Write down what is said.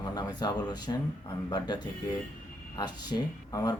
আমার নাম হচ্ছে আবুল হোসেন, আমি বাড্ডা থেকে আসছি। আমার